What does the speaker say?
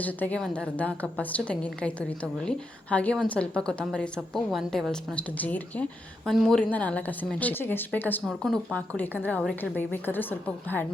ಜೊತೆಗೆ ಒಂದು ಅರ್ಧ ಕಪ್ಪಷ್ಟು ತೆಂಗಿನಕಾಯಿ ತುರಿ ತೊಗೊಳ್ಳಿ. ಹಾಗೆ ಒಂದು ಸ್ವಲ್ಪ ಕೊತ್ತಂಬರಿ ಸೊಪ್ಪು, 1 ಟೇಬಲ್ ಸ್ಪೂನಷ್ಟು ಜೀರಿಗೆ, ಒಂದು 3ರಿಂದ 4 ಹಸಿಮೆಣ್ಸಿನ್ಕಾಯಿ. ಎಷ್ಟು ಬೇಕಷ್ಟು ನೋಡ್ಕೊಂಡು ಉಪ್ಪು ಹಾಕ್ಕೊಳ್ಳಿ. ಯಾಕಂದರೆ ಅವರೆಕಾಳು ಬೇಯಬೇಕಾದ್ರೆ ಸ್ವಲ್ಪ ಉಪ್ಪು ಆ್ಯಡ್.